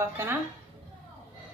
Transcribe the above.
Waa kana.